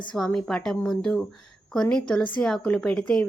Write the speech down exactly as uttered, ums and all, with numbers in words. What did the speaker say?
స్వామి పటం ముందు కొన్ని తులసి ఆకులు పెడితే.